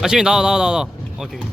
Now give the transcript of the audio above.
아, 지민 나와 나와 나와 나와. 오케이.